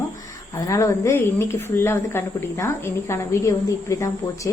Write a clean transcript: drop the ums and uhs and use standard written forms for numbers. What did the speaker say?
அதனால் வந்து இன்றைக்கி ஃபுல்லாக வந்து கண்ணுக்குட்டி தான். இன்றைக்கான வீடியோ வந்து இப்படி தான் போச்சு.